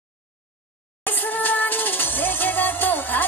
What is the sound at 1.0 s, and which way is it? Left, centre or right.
Music, left.